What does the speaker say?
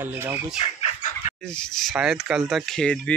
कर लेता हूँ कुछ। शायद कल तक खेत भी।